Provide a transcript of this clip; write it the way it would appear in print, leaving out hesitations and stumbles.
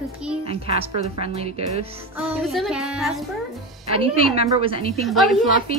Cookies. And Casper the Friendly Ghost. Oh, he was in a Casper? Anything, remember, was anything white and fluffy?